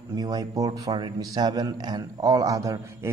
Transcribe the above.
MIUI port for Redmi 7 and all other